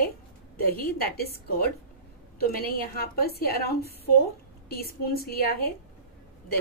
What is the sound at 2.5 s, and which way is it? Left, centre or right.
A woman's voice, left.